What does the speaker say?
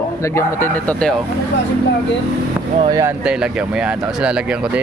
Lagyan mo din ito, te, oh. Oh, yan, te, lagyan mo yan. Tapos lalagyan ko din.